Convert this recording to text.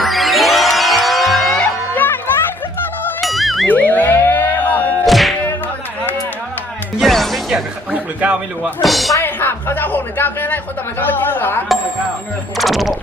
อยากได้ขึ้นมาเลย เหี้ยไม่เขียน6หรือ9ไม่รู้อะ ไม่ถามเขาจะเอา6หรือ9แค่ไหนคนต่อไปก็ไปที่เหลือ 6หรือ9 เอาเบอร์6